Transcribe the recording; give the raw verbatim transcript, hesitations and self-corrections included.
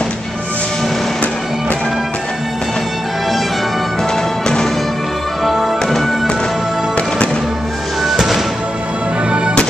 (no speech)